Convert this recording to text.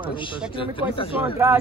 Pra quem não me conhece, eu sou o Andrade.